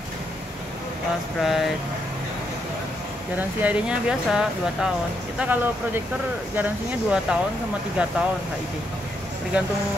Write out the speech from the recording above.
Fast Bright. Garansi HD-nya biasa 2 tahun. Kita kalau proyektor garansinya 2 tahun sama 3 tahun HID. Tergantung.